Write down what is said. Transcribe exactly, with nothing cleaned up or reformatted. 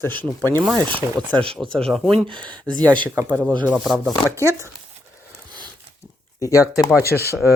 Ти ж, ну, понімаєш, що оце ж, оце ж огонь. З ящика переложила, правда, в пакет. Як ти бачиш, е,